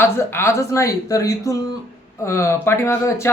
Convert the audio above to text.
आजच नाही तर इथून पाठीमागं.